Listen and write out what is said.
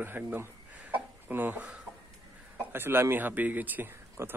একদম কোনো, আসলে আমি হাঁপিয়ে গেছি কথা।